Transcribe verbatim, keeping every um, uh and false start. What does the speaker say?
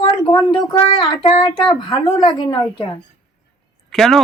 গন্ধ খায়, আটা আটা ভালো লাগে না ওইটা। কেন?